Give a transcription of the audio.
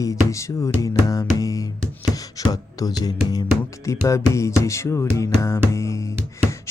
যিশুরি নামে। সত্য জেনে মুক্তি পাবি যিশুরি নামে।